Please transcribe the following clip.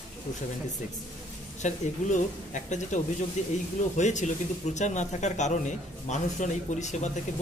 276। Sir, এগুলো একটা যেটা অভিযোগ যে এইগুলো হয়েছিল কিন্তু প্রচার না থাকার কারণে মানুষজন এই পরিষেবা থেকে।